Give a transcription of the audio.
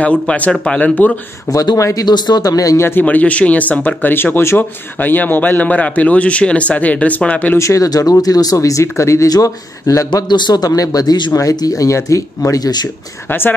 Out પાછળ, પાલનપુર. વધુ માહિતી દોસ્તો તમને અહીંયાથી મળી જશે, અહીંયા સંપર્ક કરી શકો છો. અહીંયા મોબાઈલ નંબર આપેલો જ છે અને સાથે એડ્રેસ પણ આપેલું છે, તો જરૂરથી દોસ્તો વિઝિટ કરી દેજો. લગભગ દોસ્તો તમને બધી જ માહિતી અહીંયાથી મળી જશે. આશા.